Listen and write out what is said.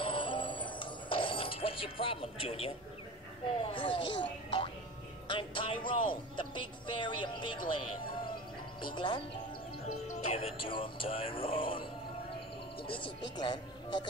What's your problem, Junior? Who are you? I'm Tyrone, the big fairy of Bigland. Big Land? Give it to him, Tyrone. If this is Big Land, how